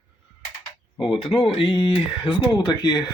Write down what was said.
От. Ну і знову таки.